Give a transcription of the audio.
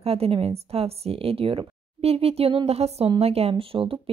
Denemenizi tavsiye ediyorum. Bir videonun daha sonuna gelmiş olduk.